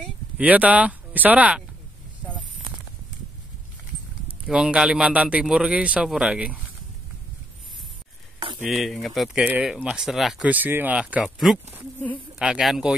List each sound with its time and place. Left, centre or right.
0.4 s a man's voice: centre
4.5 s a man's voice: centre
8.6 s a man's voice: centre